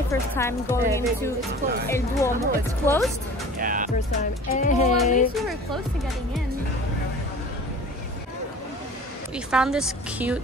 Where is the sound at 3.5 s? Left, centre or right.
Right.